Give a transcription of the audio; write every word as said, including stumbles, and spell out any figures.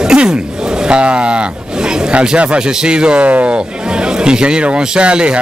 A, al ya fallecido ingeniero González.